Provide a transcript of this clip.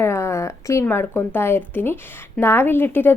Clean ಮಾಡ್ಕೊತಾ ಇರ್ತೀನಿ. ನಾವಿಲ್ಲಿಟ್ಟಿರೋದು.